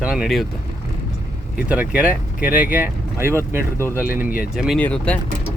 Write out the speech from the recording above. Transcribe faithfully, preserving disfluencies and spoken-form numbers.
ಚೆನ್ನಾಗಿ ನಡೆಯುತ್ತೆ. ಈ ಥರ ಕೆರೆ, ಕೆರೆಗೆ ಐವತ್ತು ಮೀಟ್ರ್ ದೂರದಲ್ಲಿ ನಿಮಗೆ ಜಮೀನಿರುತ್ತೆ.